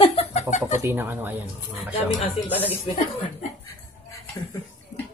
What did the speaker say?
Pampaputi ng ano, ayan, mga kasyomay. Daming asin ba nag-sweet corn?